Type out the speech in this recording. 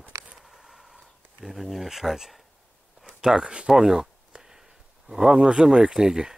Или не мешать. Так, вспомнил. Вам нужны мои книги?